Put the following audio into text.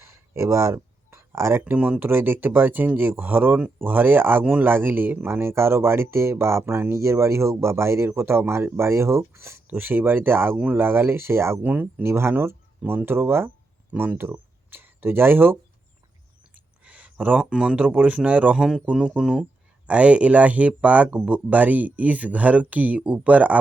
এবার আরেকটি মন্ত্রই দেখতে পাচ্ছেন যে ঘরে আগুন লাগিলে, মানে কারো বাড়িতে বা আপনার নিজের বাড়ি হোক বা বাইরের কোথাও বাড়ি হোক, তো সেই বাড়িতে আগুন লাগালে সেই আগুন নিভানোর মন্ত্র বা মন্ত্র। তো যাই হোক, মন্ত্র পড়ে শোনায়, রহম কুনু কুনু আয়ে ইলাহি পাক বারি ইস ঘর কি উপর।